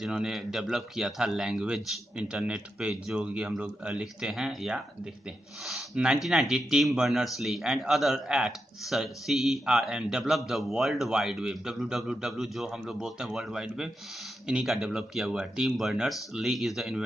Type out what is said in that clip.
जिन्होंने डेवलप किया था लैंग्वेज इंटरनेट पे, जो कि हम लोग लिखते हैं या देखते हैं। 1990 Tim Berners Lee and other at CERN develop the World Wide Web, WWW जो हम लोग बोलते हैं world wide web, इन्हीं का डेवलप किया हुआ है। Tim Berners Lee is the